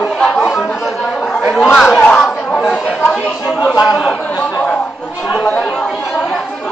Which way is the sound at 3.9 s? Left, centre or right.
Centre.